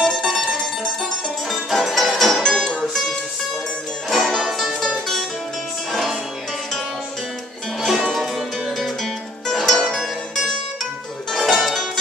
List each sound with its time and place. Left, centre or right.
0.0 s mandolin: centre
1.5 s music: centre
2.4 s music: centre
4.1 s music: centre
8.0 s music: centre
9.5 s music: centre
11.3 s music: centre